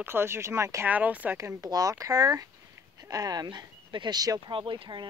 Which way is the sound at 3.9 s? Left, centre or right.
Right.